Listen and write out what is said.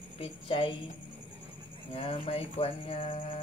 Pechay nga may kuan nga.